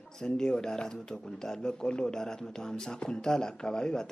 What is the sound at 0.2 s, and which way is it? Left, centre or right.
Speech, centre.